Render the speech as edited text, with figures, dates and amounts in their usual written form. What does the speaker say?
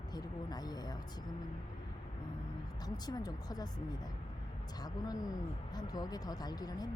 데리고 온 아이예요. 지금은 덩치만 좀 커졌습니다. 자구는 한 두어 개 더 달기는 했는데.